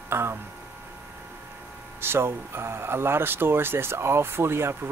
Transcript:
So a lot of stores that's all fully operational.